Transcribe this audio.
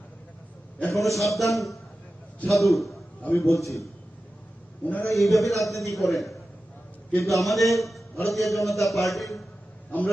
এখনো সাবধান সাধু, আমি বলছি, ওনারা এইভাবে রাজনীতি করেন, কিন্তু আমাদের ভারতীয় জনতা পার্টি আমরা।